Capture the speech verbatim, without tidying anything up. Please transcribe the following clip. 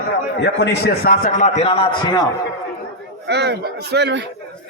एकोणीसशे सहासष्ट ला दीनानाथ सिंह. सोहेल.